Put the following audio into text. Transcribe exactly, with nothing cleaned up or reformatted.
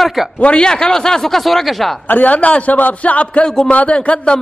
Marka. War yaa kaloo saasu ka suura gashaa? Aryaadhaha Shabaab shacabkay gumaadeen ka.